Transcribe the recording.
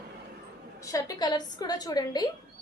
Shirt colours కూడా చూడండి.